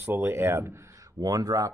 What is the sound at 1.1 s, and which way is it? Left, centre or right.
Speech, right.